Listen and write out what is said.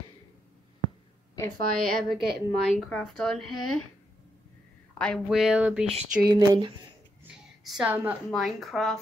If I ever get Minecraft on here, I will be streaming some Minecraft.